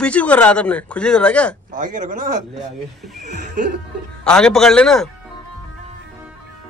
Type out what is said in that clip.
पीछे क्यों कर रहा था तुमने? खुजली कर रहा है क्या? आगे रखो ना, ले आगे। आगे पकड़ लेना।